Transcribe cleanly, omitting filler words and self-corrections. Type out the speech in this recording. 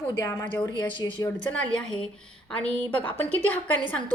होऊ द्या, माझ्यावर ही अशी अशी अडचण आली आहे. आणि बघा, आपण किती हक्काने सांगतो.